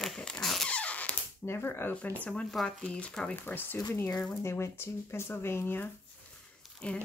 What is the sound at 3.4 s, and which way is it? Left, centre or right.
Speech, left.